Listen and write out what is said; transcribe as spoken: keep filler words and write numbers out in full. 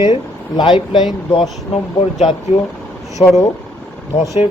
Lifeline দশ নম্বর জাতীয় সড়ক ধসের।